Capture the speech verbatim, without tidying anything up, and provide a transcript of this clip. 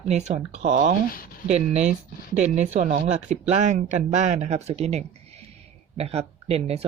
ในส่วนของเด่นในเด่นในส่วนของหลักสิบล่างกันบ้างนะครับสูตรที่หนึ่ง นะครับเด่นในส่วน